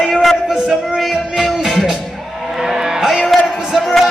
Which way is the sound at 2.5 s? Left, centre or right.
Centre.